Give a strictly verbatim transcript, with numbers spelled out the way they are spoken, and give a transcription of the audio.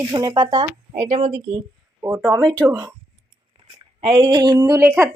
ধনে পাতা, এটার মধ্যে কি? ও টমেটো। এই যে ইন্দুলেখা।